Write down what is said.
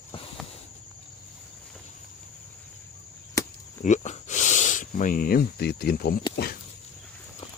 เออ ไม่ตีตีนผม